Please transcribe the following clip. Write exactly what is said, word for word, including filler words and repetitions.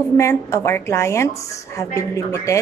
Movement of our clients have been limited.